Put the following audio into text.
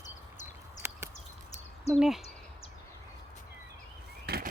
เบิ่งแน่